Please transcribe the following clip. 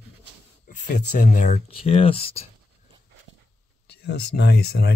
Fits in there just nice, and I